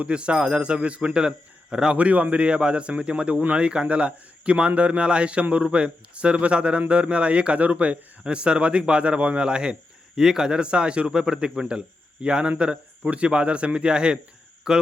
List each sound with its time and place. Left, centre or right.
0.1 s a man's voice: right
2.0 s a man's voice: right
8.2 s a man's voice: right